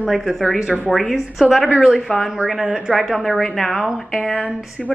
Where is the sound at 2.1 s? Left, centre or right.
Centre.